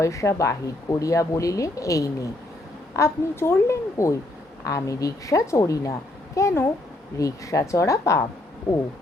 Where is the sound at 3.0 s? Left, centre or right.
Left.